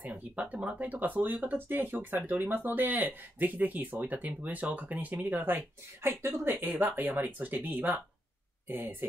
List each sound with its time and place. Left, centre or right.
0.4 s speech: centre
6.0 s speech: right
6.8 s speech: right